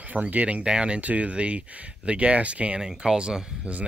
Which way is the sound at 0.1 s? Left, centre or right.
Right.